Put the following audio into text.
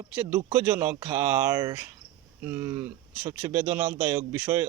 সবচেয়ে দুঃখজনক আর সবচেয়ে বেদনাদায়ক বিষয়।